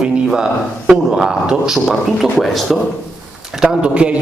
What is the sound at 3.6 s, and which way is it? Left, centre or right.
Speech, centre.